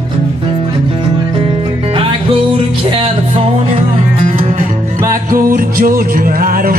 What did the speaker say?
I go to California, might go to Georgia, I don't.